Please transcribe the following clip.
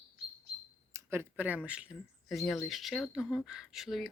Перед Перемишлем зняли ще одного чоловіка.